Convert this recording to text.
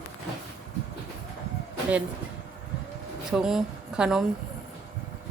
เล่น ถุงขนม